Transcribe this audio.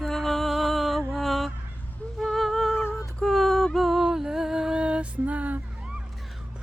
Matko bolesna.